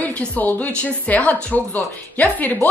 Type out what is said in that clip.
Ülkesi olduğu için seyahat çok zor. Ya feribot.